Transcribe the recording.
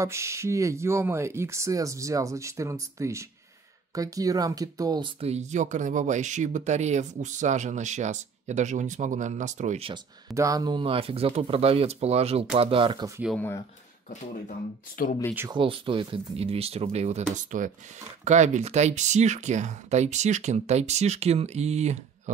Вообще, ё-моё, XS взял за 14 тысяч. Какие рамки толстые, ёкарный бабай, еще и батарея усажена сейчас. Я даже его не смогу, наверное, настроить сейчас. Да ну нафиг, зато продавец положил подарков, ё-моё, который там 100 рублей чехол стоит и 200 рублей вот это стоит. Кабель Type-C-шки, Type-C-шкин и...